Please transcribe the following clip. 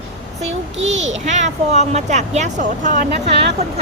ซิลกี้5ฟองมาจากยโสธรนะคะคุณ